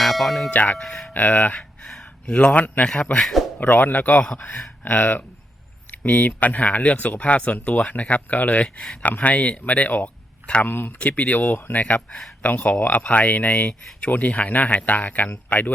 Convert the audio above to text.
เพราะเนื่องจาก ร้อนนะครับ ร้อนแล้วก็ มีปัญหาเรื่องสุขภาพส่วนตัวนะครับ ก็เลยทำให้ไม่ได้ออกทำคลิปวิดีโอนะครับ ต้องขออภัยในช่วงที่หายหน้าหายตากันไปด้วย